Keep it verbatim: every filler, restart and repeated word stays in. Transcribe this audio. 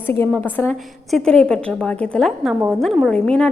அம்மா பசங்க சித்திரை பெற்ற பாக்கியத்தில் நம்ம வந்து நம்மளுடைய மீனாட்சி.